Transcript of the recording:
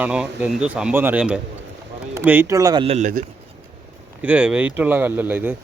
ആണോ ഇതെന്തോ സംഭവം എന്നറിയാൻ വെയിറ്റുള്ള കല്ലല്ല ഇത്. ഇത് വെയിറ്റുള്ള കല്ലല്ല ഇത്.